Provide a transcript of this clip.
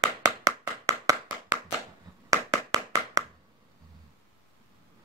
(no speech)